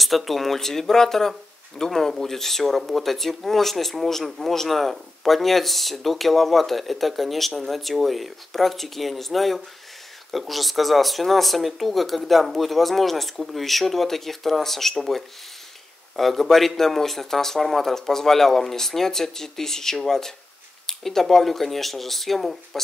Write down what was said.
Частоту мультивибратора. Думаю, будет все работать. И мощность можно поднять до киловатта. Это, конечно, на теории. В практике я не знаю. Как уже сказал, с финансами туго. Когда будет возможность, куплю еще два таких транса, чтобы габаритная мощность трансформаторов позволяла мне снять эти 1000 ватт. И добавлю, конечно же, схему.